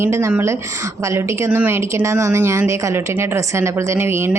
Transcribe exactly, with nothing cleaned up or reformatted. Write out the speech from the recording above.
വീണ്ടും നമ്മൾ കല്ലുട്ടിക്കൊന്നും മേടിക്കണ്ടെന്ന് പറഞ്ഞ് ഞാൻ ദേ കല്ലുട്ടീന്റെ ഡ്രസ്സ് കണ്ടപ്പോൾ തന്നെ വീണ്ടും.